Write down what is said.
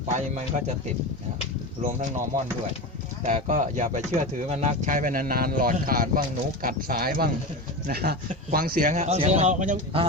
ไฟมันก็จะติดนะรวมทั้ง normal ด้วย แต่ก็อย่าไปเชื่อถือมันนักใช้ไปนานๆหลอดขาดบ้างหนูกัดสายบ้างนะฟังเสียงฮะ ฟังเสียงเอามันจะ